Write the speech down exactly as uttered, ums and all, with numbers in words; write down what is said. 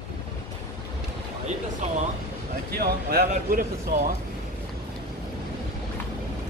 Aí, pessoal, ó. Aqui, ó. Olha a largura, pessoal, ó.